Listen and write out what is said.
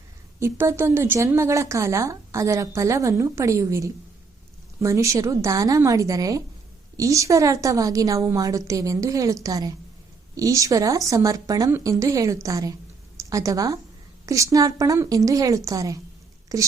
21 ಜನ್ಮಗಳ ಕಾಲ ಅದರ ಫಲವನ್ನು ಪಡೆಯುವಿರಿ. ಮನುಷ್ಯರು ದಾನ ಮಾಡಿದರೆ ಈಶ್ವರಾರ್ಥವಾಗಿ ನಾವು ಮಾಡುತ್ತೇವೆಂದು ಹೇಳುತ್ತಾರೆ. ಈಶ್ವರ ಸಮರ್ಪಣಂ ಎಂದು ಹೇಳುತ್ತಾರೆ ಅಥವಾ ಕೃಷ್ಣಾರ್ಪಣಂ ಎಂದು ಹೇಳುತ್ತಾರೆ.